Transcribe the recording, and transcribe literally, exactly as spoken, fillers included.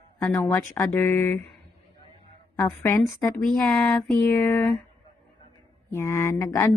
Ano, watch other uh, friends that we have here. Yan, nag.